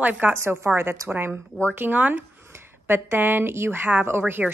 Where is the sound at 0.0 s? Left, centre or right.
Right.